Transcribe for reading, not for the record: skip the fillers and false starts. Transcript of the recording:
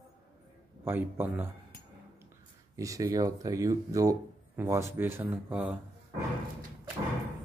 Pipe पाना। इससे क्या होता है कि जो वॉश बेसिन का।